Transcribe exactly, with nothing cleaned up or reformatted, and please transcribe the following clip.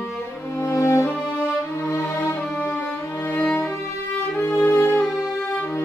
(no speech)